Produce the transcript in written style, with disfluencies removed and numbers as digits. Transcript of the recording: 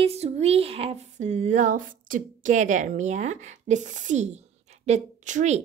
We have loved together, Mia, the sea, the tree.